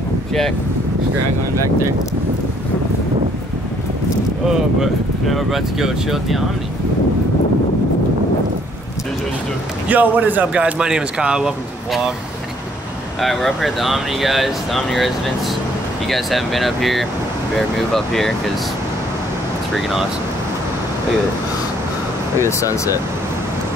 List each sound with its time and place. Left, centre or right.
4.7 s speech: centre
9.8 s speech: right; by 12.1 s centre
13.2 s speech: centre
22.4 s speech: left